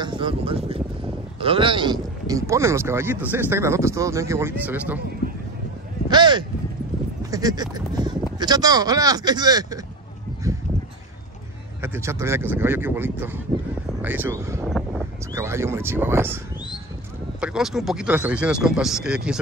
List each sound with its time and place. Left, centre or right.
0.0 s speech: centre
6.0 s a sound: centre
7.2 s speech: centre
10.4 s a sound: centre
11.8 s speech: centre
17.4 s speech: centre